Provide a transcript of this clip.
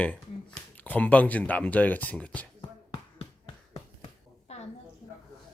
건방진 남자애 같이 생겼지. 나 안아줘.